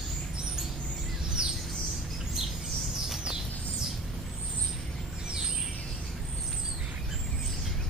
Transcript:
(no speech)